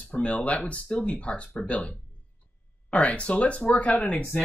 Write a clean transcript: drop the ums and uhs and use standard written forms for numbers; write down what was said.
Per mil, that would still be parts per billion. All right, so let's work out an example.